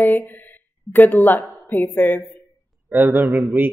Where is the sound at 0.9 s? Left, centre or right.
Left.